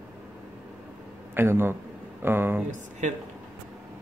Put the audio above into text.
I don't know. Yes, help.